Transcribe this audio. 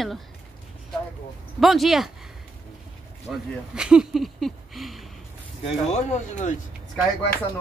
Descarregou. Bom dia. Bom dia. Descarregou hoje ou de noite? Descarregou essa noite.